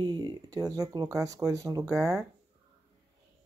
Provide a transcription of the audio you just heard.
Deus vai colocar as coisas no lugar.